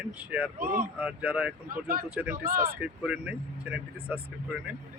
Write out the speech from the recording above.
Share করুন। আর যারা এখন পর্যন্ত চ্যানেলটি সাবস্ক্রাইব করেন নাই, চ্যানেলটিকে সাবস্ক্রাইব করে নিন।